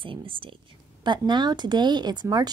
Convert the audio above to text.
Same mistake. But now today it's March